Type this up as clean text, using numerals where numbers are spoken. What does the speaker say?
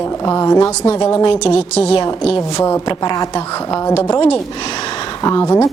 На основі елементів, які є і в препаратах Добродій, вони